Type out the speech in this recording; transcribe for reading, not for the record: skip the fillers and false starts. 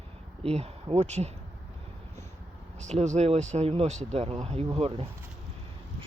І очі сльозилися, і в носі дерло, і в горлі.